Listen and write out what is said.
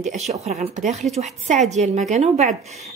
عندي أشياء أخرى غنقضيها. خليت واحد الساعة ديال المكانة وبعد.